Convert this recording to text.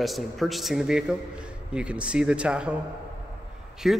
Interested in purchasing the vehicle, you can see the Tahoe, hear